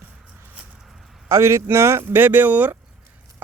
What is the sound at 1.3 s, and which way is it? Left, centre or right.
Speech, right.